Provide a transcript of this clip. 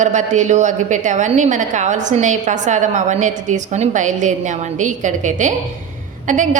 అగరబత్తీలు, అగ్గిపెట్టె అవన్నీ మనకు కావాల్సిన ప్రసాదం అవన్నీ అయితే తీసుకొని బయలుదేరినామండి ఇక్కడికైతే. అంటే.